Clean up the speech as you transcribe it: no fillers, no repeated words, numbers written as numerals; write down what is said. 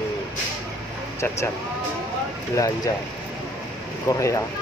Jajan belanja di Korea.